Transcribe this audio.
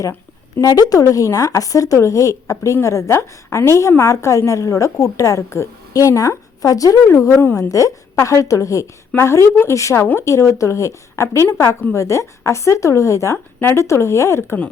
நடு தொழுகைனா அசர் தொழுகை அப்படிங்கிறது தான் அநேக மார்க்க அறிஞர்களோட கூற்றாக இருக்குது. ஏன்னா ஃபஜ்ரும் லுஹரும் வந்து பகல் தொழுகை, மஹ்ரிபும் இஷாவும் இரவு தொழுகை அப்படின்னு பார்க்கும்போது அசர் தொழுகை தான் நடு தொழுகையாக இருக்கணும்.